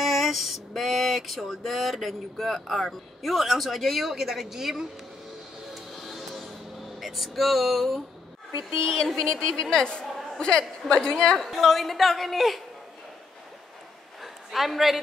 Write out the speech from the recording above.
Chest, back, shoulder, dan juga arm. Yuk langsung aja yuk kita ke gym. Let's go. PT Infinity Fitness. Buset, bajunya glow in the dark ini. I'm ready.